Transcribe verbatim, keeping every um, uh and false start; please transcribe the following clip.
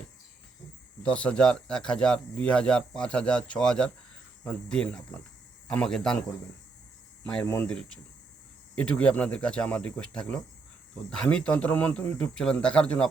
দশ হাজার, এক হাজার, দুই হাজার, পাঁচ হাজার, ছ হাজার দেন, আপনার আমাকে দান করবেন মায়ের মন্দিরের জন্য। এটুকুই আপনাদের কাছে আমার রিকোয়েস্ট থাকলো। তো ধামি তন্ত্রমন্ত্র ইউটিউব চ্যানেল দেখার জন্য।